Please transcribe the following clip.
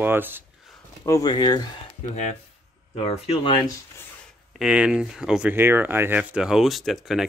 Was over here you have your fuel lines, and over here I have the hose that connects.